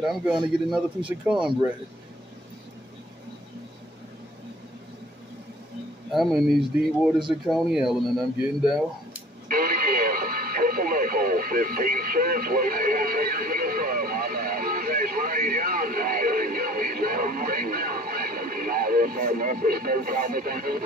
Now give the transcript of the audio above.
I'm going to get another piece of cornbread. I'm in these deep waters of Coney Island and I'm getting down. Do it again. Triple nickel, 15 cents, wait 4 fingers and a thumb. I'm out. Thanks, Ronnie John.